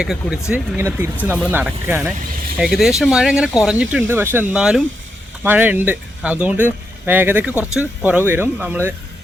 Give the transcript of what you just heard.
ഒക്കെ കുടിച്ച് ഇങ്ങനെ തിരിച്ച് നമ്മൾ നടക്കുകയാണ്. ഏകദേശം മഴ ഇങ്ങനെ കുറഞ്ഞിട്ടുണ്ട്, പക്ഷെ എന്നാലും മഴയുണ്ട്. അതുകൊണ്ട് വേഗതയ്ക്ക് കുറച്ച് കുറവ് വരും. നമ്മൾ.